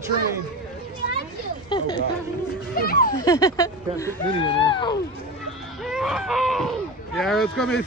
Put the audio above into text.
Train. Oh, God. Can't fit many in there. Yeah, let's go, Mason.